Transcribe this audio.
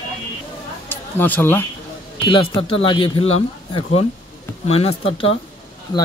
মাশাআল্লাহ, প্লাস তারটা লাগিয়ে ফেললাম। এখন মাইনাস তারটা।